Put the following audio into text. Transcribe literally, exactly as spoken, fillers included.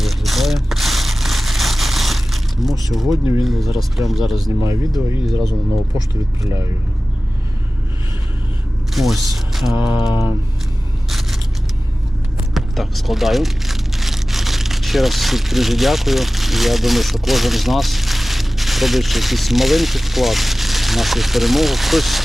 Виглядає. Тому сьогодні він зараз, прямо зараз знімаю відео і зразу на Нову пошту відправляю його. Ось. А... Так, складаю. Ще раз всім, друзі, дякую. Я думаю, що кожен з нас робить якийсь маленький вклад в нашу перемогу. Хтось.